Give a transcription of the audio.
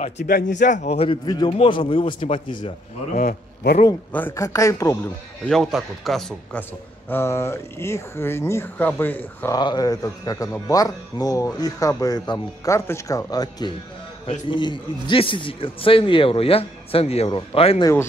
А тебя нельзя? Он говорит, видео можно, но его снимать нельзя. Warum? Warum? Какая проблема? Я вот так вот, кассу, кассу. Ich nicht habe, этот, как оно, bar, но ich habe там карточка, окей. И 10, 10 евро, ja? 10 евро. Eine.